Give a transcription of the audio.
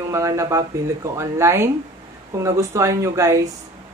Yung mga napapili ko online. Kung nagustuhan nyo guys,